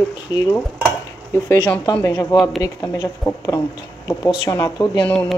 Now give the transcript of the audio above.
Quilo. E o feijão também, já vou abrir que também já ficou pronto. Vou porcionar tudinho no